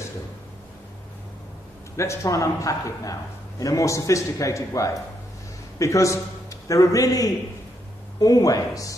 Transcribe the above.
Let's try and unpack it now in a more sophisticated way, because there are really always